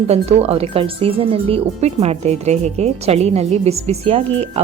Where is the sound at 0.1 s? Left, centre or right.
Right.